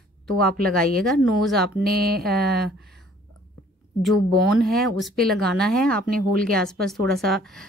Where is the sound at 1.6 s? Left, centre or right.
Right.